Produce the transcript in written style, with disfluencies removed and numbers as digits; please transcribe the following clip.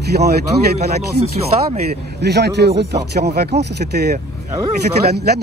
Et tout, il n'y avait pas la clim, tout ça, mais les gens étaient heureux de partir en vacances. C'était la